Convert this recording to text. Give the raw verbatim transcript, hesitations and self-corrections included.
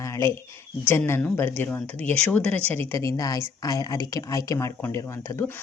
ಜನ್ನನು ಬರೆದಿರುವಂಥದ್ದು ಯಶೋಧರ ಚರಿತದಿಂದ ಆಯ್ಸ್ ಅದಕ್ಕೆ ಆಯ್ಕೆ ಮಾಡಿಕೊಂಡಿರುವಂಥದ್ದು.